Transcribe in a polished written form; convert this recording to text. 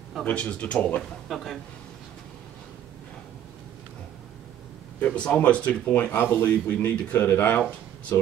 Which is the toilet. Okay. It was almost to the point I believe we need to cut it out so